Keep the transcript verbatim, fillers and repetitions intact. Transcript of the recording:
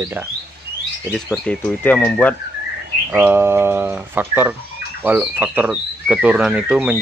Jadi seperti itu, itu yang membuat uh, faktor faktor keturunan itu menjadi.